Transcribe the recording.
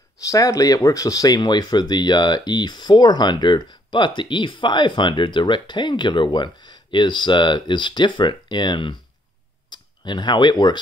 Sadly, it works the same way for the E400, but the E500, the rectangular one, is different in how it works.